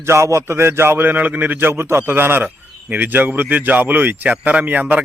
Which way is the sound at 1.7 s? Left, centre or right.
Right.